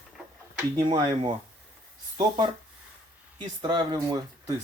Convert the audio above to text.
Піднімаємо стопор і стравлюємо тиск.